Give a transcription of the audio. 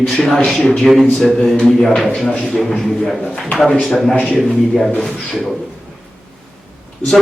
13,9 miliarda, 13,9 miliarda, prawie 14 miliardów przychodów.